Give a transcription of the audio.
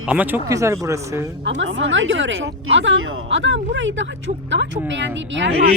Ama çok güzel burası. Ama sana göre Recep çok geziyor. adam burayı daha çok beğendiği bir yer var.